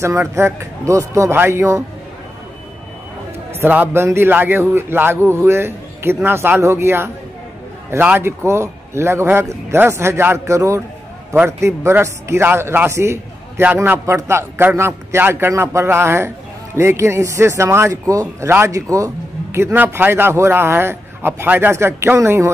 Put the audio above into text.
समर्थक दोस्तों, भाइयों, शराबबंदी लागू हुए कितना साल हो गया। राज्य को लगभग 10,000 करोड़ प्रति वर्ष की राशि त्याग करना पड़ रहा है, लेकिन इससे समाज को, राज्य को कितना फायदा हो रहा है और फायदा इसका क्यों नहीं हो।